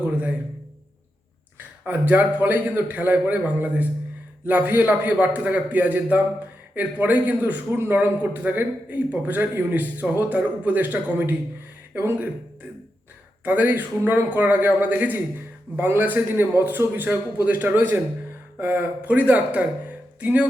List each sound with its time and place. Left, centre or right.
0.0 s a sound: centre
1.5 s a man's voice: right
13.4 s a man's voice: right